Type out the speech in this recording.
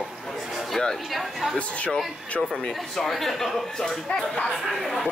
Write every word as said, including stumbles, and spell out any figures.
Yeah, it's cho, cho for me. Sorry. Sorry.